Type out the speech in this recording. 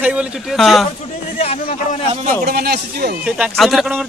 ଖାଇ ବୋଲି ଛୁଟି ଅଛି। ଆମେ ମାଙ୍କଡ ମାନେ ଆସିଛୁ। ଆଉ।